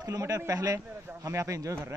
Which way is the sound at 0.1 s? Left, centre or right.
Right.